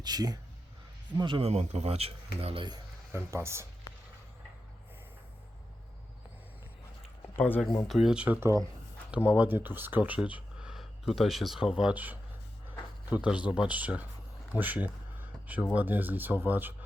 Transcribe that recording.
I możemy montować dalej ten pas. Pas jak montujecie, to ma ładnie tu wskoczyć, tutaj się schować. Tu też zobaczcie, musi się ładnie zlisować.